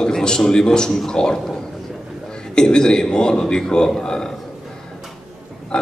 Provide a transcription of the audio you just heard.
Che fosse un libro sul corpo. E vedremo, lo dico a